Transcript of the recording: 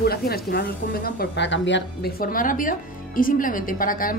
Configuraciones que más nos convengan, pues, para cambiar de forma rápida y simplemente para